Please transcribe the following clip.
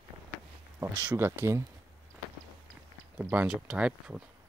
Our sugar cane, the banjo type.